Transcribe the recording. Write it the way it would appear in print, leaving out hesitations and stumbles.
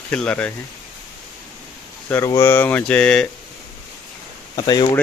खिल्लार आहे सर्व. म्हणजे आता एवढे.